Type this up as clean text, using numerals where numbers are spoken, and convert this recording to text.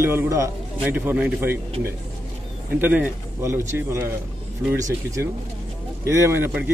Level కూడా 94, 95 ఉండే. వెంటనే వాళ్ళు వచ్చి మన ఫ్లూయిడ్స్ ఎక్కించారు. ఏదేమైనప్పటికీ.